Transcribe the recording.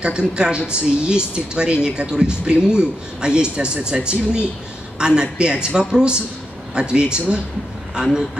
Как им кажется, и есть стихотворения, которые впрямую, а есть ассоциативные. А на 5 вопросов ответила Анна.